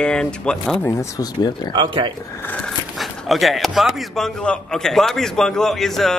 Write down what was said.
And what? I don't think that's supposed to be up there. Okay. Okay, Bobby's Bungalow. Okay, Bobby's Bungalow is a